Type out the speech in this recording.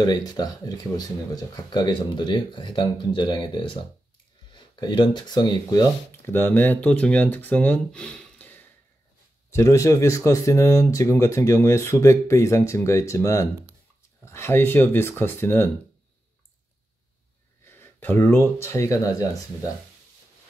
Rate다 이렇게 볼 수 있는 거죠. 각각의 점들이 해당 분자량에 대해서. 그러니까 이런 특성이 있고요. 그 다음에 또 중요한 특성은 zero shear viscosity는 지금 같은 경우에 수백 배 이상 증가했지만 high shear viscosity는 별로 차이가 나지 않습니다.